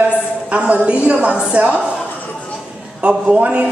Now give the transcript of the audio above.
I'm a Leo myself, a born in